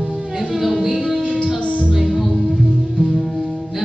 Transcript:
And the wind toss my hope.